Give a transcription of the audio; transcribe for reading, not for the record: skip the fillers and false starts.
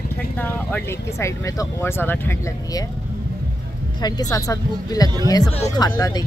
ठंडा, और लेक के साइड में तो और ज़्यादा ठंड लग रही है। ठंड के साथ साथ भूख भी लग रही है सबको खाता देख।